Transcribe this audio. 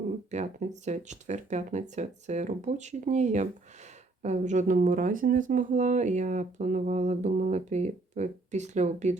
П'ятниця, четвер, п'ятниця — це робочі дні. Я б в жодному разі не змогла. Я планувала, думала після обіду.